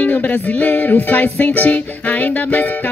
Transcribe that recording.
Brasileiro faz sentir ainda mais.